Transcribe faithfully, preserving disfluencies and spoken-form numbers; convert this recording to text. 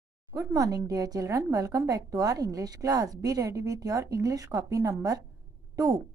Good morning dear children, welcome back to our English class. Be ready with your English copy number two.